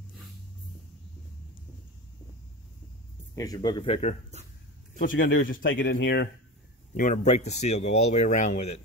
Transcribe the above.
Here's your booger picker. So what you're going to do is just take it in here. You want to break the seal, go all the way around with it.